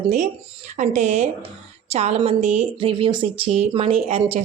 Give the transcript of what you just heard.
అంటే చాలామంది రివ్యూస్ ఇచ్చి మనీ ఎర్న్.